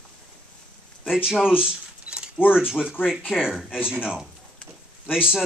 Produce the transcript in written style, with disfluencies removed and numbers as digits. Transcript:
They chose words with great care, as you know. They said